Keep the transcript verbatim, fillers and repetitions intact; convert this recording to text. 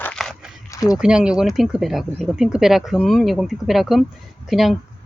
그리고 그냥 요거는 핑크베라고요. 이건 핑크베라 금, 요건 핑크베라 금, 그냥.